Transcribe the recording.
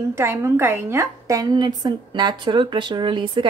ടൈമും കഴിഞ്ഞ് 10 minutes natural pressure release.